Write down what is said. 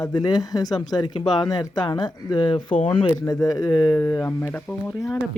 അതിൽ സംസാരിക്കുമ്പോൾ ആ നേരത്താണ് ഫോൺ വരുന്നത് അമ്മയുടെ. അപ്പോൾ പറയും, ആരാ?